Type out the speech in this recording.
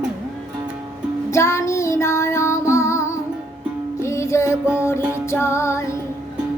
জানি না আমার কি যে পরিচয়।